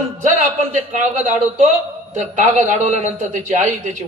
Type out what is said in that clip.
जर आपण ते कागद अडवतो तर कागद अडवल्यानंतर त्याची आई, त्याची.